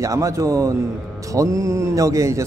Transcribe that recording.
아마존 전역에 이제.